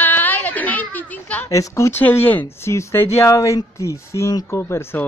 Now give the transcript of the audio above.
Ay, ¿la tiene 25? Escuche bien, si usted lleva 25 personas.